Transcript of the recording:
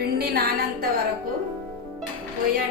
పిండి నానంత వరకు పొయ్యి.